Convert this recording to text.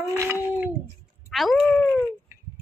आऊ.